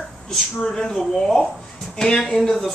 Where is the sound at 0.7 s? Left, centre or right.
Centre.